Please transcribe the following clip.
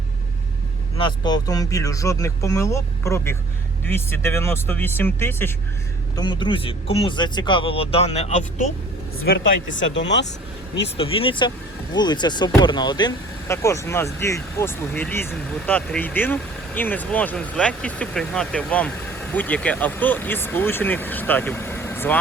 У нас по автомобілю жодних помилок, пробіг 298 тисяч. Тому, друзі, кому зацікавило дане авто, звертайтеся до нас, місто Вінниця, вулиця Соборна, 1. Також у нас діють послуги лізингу та трейдину, і ми зможемо з легкістю пригнати вам будь-яке авто із Сполучених Штатів. З вами